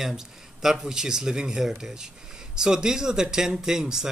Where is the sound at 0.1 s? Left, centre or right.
Centre.